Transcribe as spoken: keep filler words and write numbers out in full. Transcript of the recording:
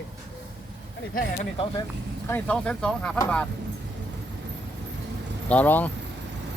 คันนี้แพงไงคันนี้สองแสนคันนี้สองแสนสองหาพันบาท ต่อรอง